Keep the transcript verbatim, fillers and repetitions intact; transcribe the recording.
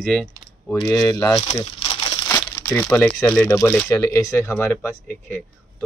और ये last triple XL है, डबल एक्सएल है, ऐसे हमारे पास एक है। तो।